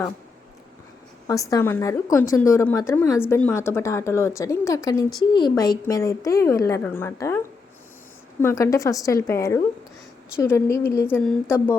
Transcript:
వస్తామన్నారు. కొంచెం దూరం మాత్రం మా హస్బెండ్ మాతో పాటు ఆటోలో వచ్చాడు. ఇంకా అక్కడి నుంచి బైక్ మీద అయితే వెళ్ళారనమాట. మాకంటే ఫస్ట్ వెళ్ళిపోయారు. చూడండి విలేజ్ ఎంత.